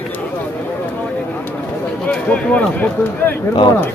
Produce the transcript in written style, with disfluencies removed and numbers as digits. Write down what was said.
ആ.